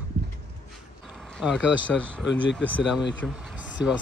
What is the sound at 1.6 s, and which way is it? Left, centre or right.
Speech, left.